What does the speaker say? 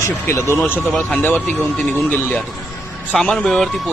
Shift केलं. 2 वर्षाचं बाळ खांद्यावरती घेऊन ती निघून गेलेली आहे. सामान वेळेवरती.